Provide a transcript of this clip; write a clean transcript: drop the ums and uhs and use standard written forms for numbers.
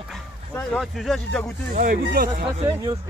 Ça, non, déjà, j'ai déjà goûté. Ouais, goûte-le, ça c'est mieux.